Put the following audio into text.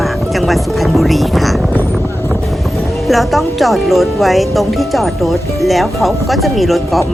จังหวัดสุพรรณบุรีค่ะ เราต้องจอดรถไว้ตรงที่จอดรถ แล้วเขาก็จะมีรถกอล์ฟ